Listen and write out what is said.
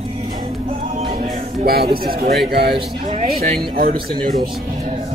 Wow, this is great, guys. Right? Shang Artisan Noodles.